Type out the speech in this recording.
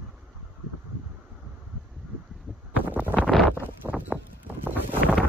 (no speech)